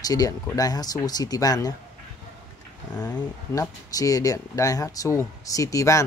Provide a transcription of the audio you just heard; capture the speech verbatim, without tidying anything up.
Chia điện của Daihatsu City Van nhé. Đấy, nắp chia điện Daihatsu City Van.